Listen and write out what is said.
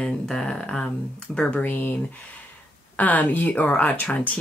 The berberine, or Atrantil.